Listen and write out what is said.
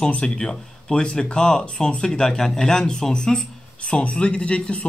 Sonsuza gidiyor. Dolayısıyla k sonsuza giderken ln sonsuz sonsuza gidecekti.